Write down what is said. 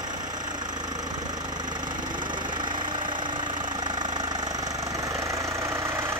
(no speech)